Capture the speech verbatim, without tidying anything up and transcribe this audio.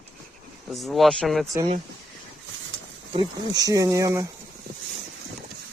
З вашими цими приключеннями.